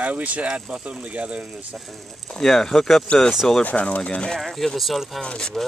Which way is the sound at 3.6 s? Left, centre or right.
Left.